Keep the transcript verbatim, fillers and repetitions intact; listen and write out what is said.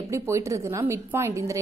எப்படி போயிட்டு இருக்குன்னா மிட் பாயிண்ட் இந்த.